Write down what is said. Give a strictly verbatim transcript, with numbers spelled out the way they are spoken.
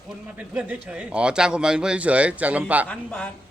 คนมาเป็นเพื่อนเฉย อ๋อจ้างคนมาเป็นเพื่อนเฉยๆจากลำปาง พันบาท